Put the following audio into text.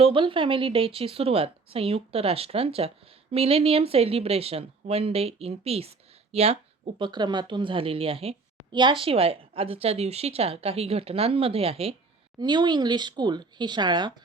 Global family डेची सुरुवात संयुक्त राष्ट्रांच्या Millennium Celebration One Day in Peace या उपक्रमातून झालेली आहे. याशिवाय आजच्या दिवशीच्या काही घटनांमध्ये आहे, new English school ही शाळा.